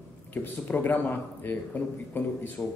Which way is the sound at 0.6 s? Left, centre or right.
Left.